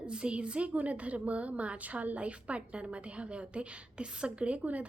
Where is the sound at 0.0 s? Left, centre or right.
Right.